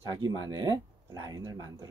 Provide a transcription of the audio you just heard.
자기만의 라인을 만들어.